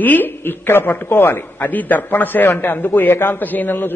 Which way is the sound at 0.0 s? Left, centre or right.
Left.